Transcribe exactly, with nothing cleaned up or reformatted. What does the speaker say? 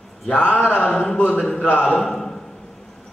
யார் அவன் முன்பு வந்து நின்றாலும்.